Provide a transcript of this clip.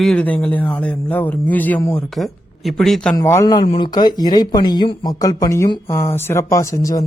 இருதயங்களின் ஆலயம்ல ஒரு மியூசியமும் இருக்கு. இப்படி தன் வாழ்நாள் முழுக்க இறைப்பணியும் மக்கள் பணியும் சிறப்பாக செஞ்சு வந்த.